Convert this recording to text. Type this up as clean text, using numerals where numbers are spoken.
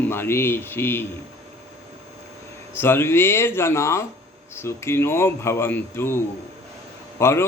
మనీషి. Survey జనా సుఖినో భవంతు.